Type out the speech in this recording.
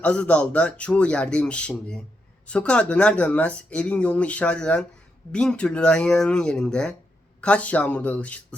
Azıdal'da çoğu yerdeymiş şimdi. Sokağa döner dönmez evin yolunu işaret eden bin türlü rahiyanın yerinde kaç yağmurda.